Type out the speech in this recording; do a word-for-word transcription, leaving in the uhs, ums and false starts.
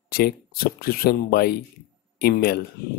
Check subscription by email.